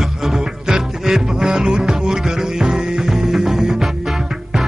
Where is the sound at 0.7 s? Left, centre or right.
Centre.